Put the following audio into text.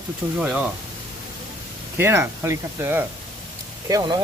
Tsaug zog os. Kheb na, helicopter. Kheb hauv no.